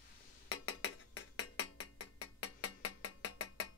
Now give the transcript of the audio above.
(no speech)